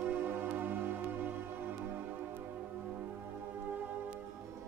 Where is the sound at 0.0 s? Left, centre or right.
Right.